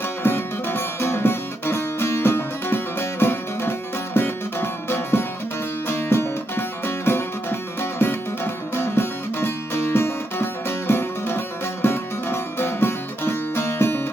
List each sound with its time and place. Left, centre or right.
0.2 s music: left